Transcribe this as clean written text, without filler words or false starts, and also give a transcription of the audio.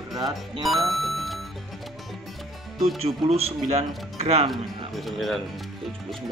Beratnya 79 gram. 79.